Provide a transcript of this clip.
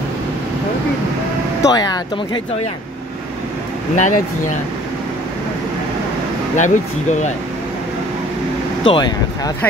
对啊，怎么可以这样？你来得及啊？来不及，对不对？对啊，还要太。